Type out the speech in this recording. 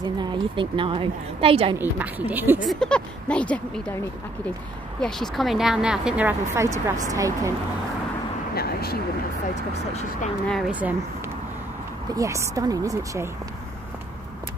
In there, you think no, they don't eat Maccy D's. They definitely don't eat Maccy D's. Yeah, she's coming down there. I think they're having photographs taken. No, she wouldn't have photographs taken. She's down there, is but yeah, stunning, isn't she?